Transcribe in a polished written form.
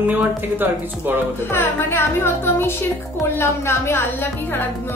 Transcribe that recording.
নেওয়ার থেকে তো আর কিছু বড় হতে পারে। হ্যাঁ, মানে আমি হয়তো শিরক করলাম না, আমি আল্লাহকে সারা।